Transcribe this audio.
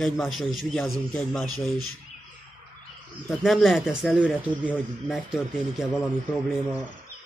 Egymásra és vigyázzunk egymásra is. Tehát nem lehet ezt előre tudni, hogy megtörténik-e valami probléma.